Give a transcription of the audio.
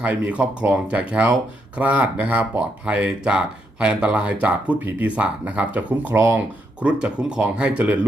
ครมีครอบครองจะแคล้วคลาดนะฮะปลอดภัยจากภัยอันตรายจากพูดผีปีศาจนะครับ จะคุ้มครองครุฑจะคุ้มครองให้เจริญ